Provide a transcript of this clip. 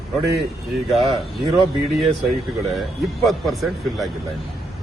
ನೋಡಿ, ಈಗ ಇರೋ ಬಿಡಿಎ ಸೈಟ್ಗಳೇ 20% ಫಿಲ್ ಆಗಿಲ್ಲ ಇನ್ನು.